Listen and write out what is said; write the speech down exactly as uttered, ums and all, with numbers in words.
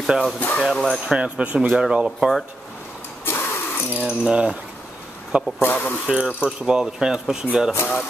thousand Cadillac transmission. We got it all apart, and uh, a couple problems here. First of all, the transmission got hot.